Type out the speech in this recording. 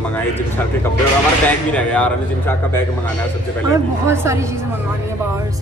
मंगाए जिमशार्क के कपड़े और हमारा बैग भी रह गया यार, हमें जिमशार्क का बैग मंगाना है सबसे पहले। हमें बहुत सारी चीज़ें मंगानी है बाहर से।